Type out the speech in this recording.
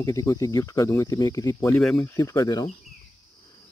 किसी को इसे गिफ्ट कर दूँगा, इसे मैं किसी पॉली बैग में शिफ्ट कर दे रहा हूँ।